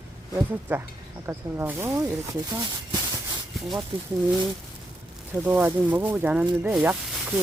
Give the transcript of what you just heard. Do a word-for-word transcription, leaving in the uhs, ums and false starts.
여섯 자 아까 저거하고 이렇게 해서 오가피순이 저도 아직 먹어보지 않았는데 약 그.